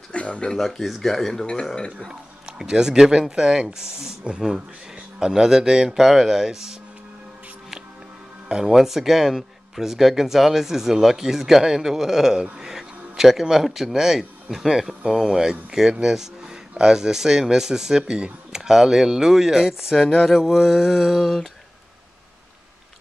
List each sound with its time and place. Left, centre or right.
0.1 s speech: left
0.5 s speech: centre
1.4 s speech: centre
2.0 s speech: centre
8.5 s speech: centre